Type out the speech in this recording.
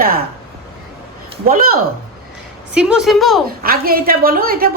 বলো। সিম্বু সিম্বু। আগে এটা বলো, এটা।